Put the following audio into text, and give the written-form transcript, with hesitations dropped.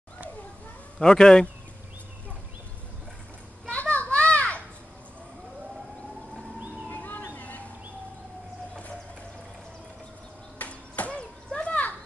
Okay. Grandma, watch! Hang on a minute. Hey, Grandma!